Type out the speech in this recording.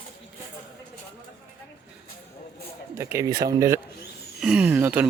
তো কেবি সাউন্ডের নতুন।